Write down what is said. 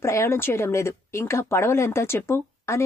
ప్రయాణం చేయడం లేదు. ఇంకా పడవలెంత చెప్పు అని.